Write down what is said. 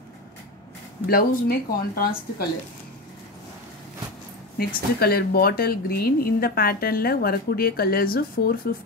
ப்ளவுஸுமே contrast colour. Next colour bottle green. இந்த பேட்டர்னில் வரக்கூடிய கலர்ஸு 450.